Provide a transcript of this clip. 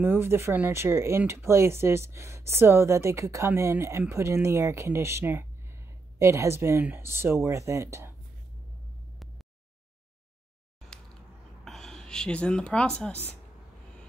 Move the furniture into places so that they could come in and put in the air conditioner. It has been so worth it. She's in the process.